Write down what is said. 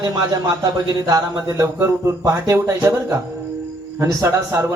माझ्या माता भगिनी दारामध्ये लवकर उठून पहाटे उठायच्या बरं का, आणि सडा सारवण.